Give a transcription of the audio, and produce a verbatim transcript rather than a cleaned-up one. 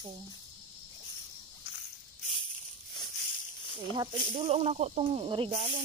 Ko. Ihatag dulong nako tong regalo.